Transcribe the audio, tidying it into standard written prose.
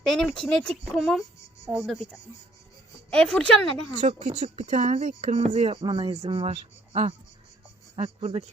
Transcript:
Benim kinetik kumum oldu bir tane. Fırçam nerede? Ha. Çok küçük bir tane de kırmızı yapmana izin var. Al. Bak buradaki.